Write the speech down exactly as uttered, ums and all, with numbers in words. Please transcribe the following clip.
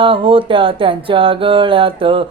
होत्या त्यांच्या गळ्यात.